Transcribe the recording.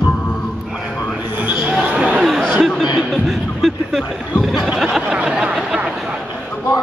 Whatever it is. Superman. Thank you. The bar.